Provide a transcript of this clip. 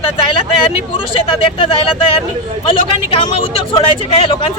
जायला तयार नाही, पुरुष शेतात एकटं जायला तयार नाही. मग लोकांनी कामं उद्योग सोडायचे का या लोकांसाठी?